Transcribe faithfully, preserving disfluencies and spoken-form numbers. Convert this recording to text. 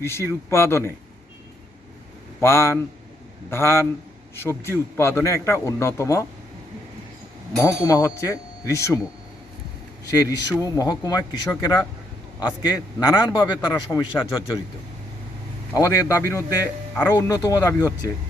কৃষির উৎপাদনে পান, ধান, সবজি উৎপাদনে একটা অন্যতম মহকুমা হচ্ছে ঋষ্যমুখ। সেই ঋষ্যমুখ মহকুমায় কৃষকেরা আজকে নানানভাবে তারা সমস্যা জর্জরিত। আমাদের দাবির মধ্যে আরও অন্যতম দাবি হচ্ছে।